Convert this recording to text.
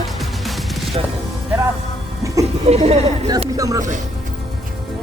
Teraz Michał Mroczek.